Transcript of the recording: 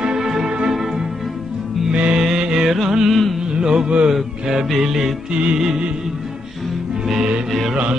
මේ එරන් ලොව කැබිලිති, මේ එරන්.